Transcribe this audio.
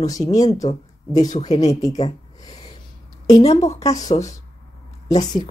Conocimiento de su genética. En ambos casos, las